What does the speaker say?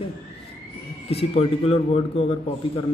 किसी particular word को अगर कॉपी करना।